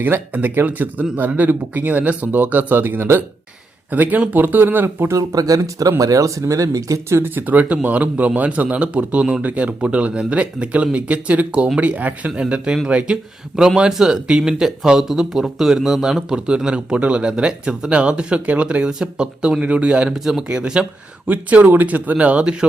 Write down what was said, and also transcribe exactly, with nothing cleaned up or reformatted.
എന്തൊക്കെയാണ് ചിത്രത്തിന് നല്ലൊരു ബുക്കിംഗ് തന്നെ സ്വന്തമാക്കാൻ സാധിക്കുന്നുണ്ട്. എന്തൊക്കെയാണ് പുറത്തു വരുന്ന റിപ്പോർട്ടുകൾ പ്രകാരം ചിത്രം മലയാള സിനിമയിലെ മികച്ച ഒരു ചിത്രമായിട്ട് മാറും ബ്രൊമാൻസ് എന്നാണ് പുറത്തു വന്നുകൊണ്ടിരിക്കുന്ന റിപ്പോർട്ടുകൾ. എതിരെ എന്തൊക്കെയാണ് മികച്ചൊരു കോമഡി ആക്ഷൻ എന്റർടൈനറായിരിക്കും ബ്രൊമാൻസ് ടീമിന്റെ ഭാഗത്തുനിന്ന് പുറത്തു വരുന്നതെന്നാണ് പുറത്തു വരുന്ന റിപ്പോർട്ടുകളെല്ലാം തന്നെ. ചിത്രത്തിന്റെ ആദ്യ ഷോ കേരളത്തിൽ ഏകദേശം പത്ത് മണിയോടുകൂടി ആരംഭിച്ച് നമുക്ക് ഏകദേശം ഉച്ചയോടുകൂടി ചിത്രത്തിന്റെ ആദ്യ ഷോ.